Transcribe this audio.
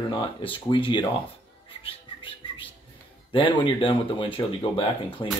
Or not, is squeegee it off. Then when you're done with the windshield, you go back and clean